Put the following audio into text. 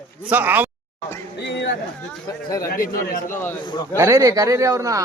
ಕರೀರಿ ಕರೀರಿ ಅವ್ರನ್ನ.